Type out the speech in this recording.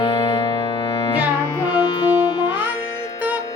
জাগো ঘুমন্ত।